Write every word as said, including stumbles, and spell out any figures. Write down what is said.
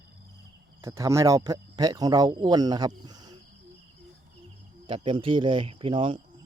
จะทำให้เราแพะแพะของเราอ้วนนะครับ จัดเต็มที่เลยพี่น้อง